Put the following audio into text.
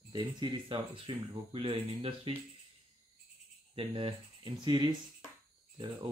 The M series are extremely popular in industry. Then M series, the